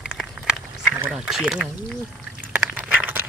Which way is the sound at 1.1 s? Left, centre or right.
Centre.